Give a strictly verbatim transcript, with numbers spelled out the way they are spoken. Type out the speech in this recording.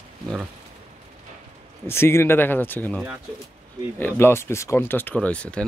ধরো সি গ্রিনটা দেখা যাচ্ছে কেন? Blouse piece contrast করা হয়েছে, তাই না?